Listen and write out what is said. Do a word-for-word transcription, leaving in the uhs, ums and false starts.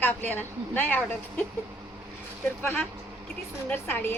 का आपल्याला नाही आवडत. तर पहा किती सुंदर साडी आहे.